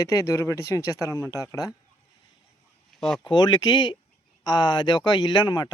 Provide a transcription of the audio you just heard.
అయితే దూరం పెట్టేసి ఉంచేస్తారనమాట. అక్కడ కోళ్ళకి అది ఒక ఇల్లు అనమాట.